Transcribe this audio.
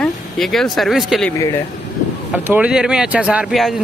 ये केवल सर्विस के लिए भीड़ है। अब थोड़ी देर में HSRP आज।